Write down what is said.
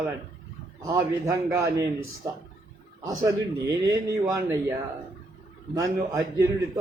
ఆ విధంగా నేను ఇస్తా. అసలు నేనే నీ వాణ్ణయ్యా. నన్ను అర్జునుడితో.